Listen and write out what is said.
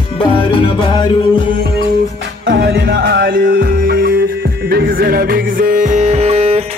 Badu na Badu, Ali na Ali, Big Z na Big Z.